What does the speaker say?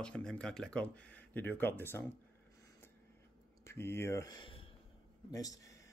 Même quand la corde, les deux cordes descendent. Puis,